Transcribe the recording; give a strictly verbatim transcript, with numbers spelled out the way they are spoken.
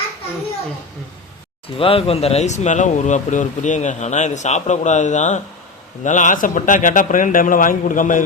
சிவாவுக்கு அந்த ரைஸ் மேலே ஒரு அப்படி ஒரு பிரியங்க. ஆனால் இது சாப்பிடக்கூடாது தான். இருந்தாலும் ஆசைப்பட்டா கேட்டால் ப்ரெக்னென்ட் டைமில் வாங்கி கொடுக்காம.